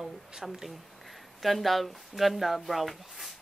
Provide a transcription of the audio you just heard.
Something. Ganda, ganda brow.